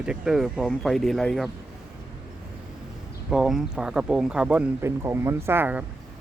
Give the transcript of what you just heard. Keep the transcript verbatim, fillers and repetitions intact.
เจคเตอร์พร้อมไฟ daylight ครับ พร้อมฝากระโปรงคาร์บอนเป็นของมอนซ่าครับ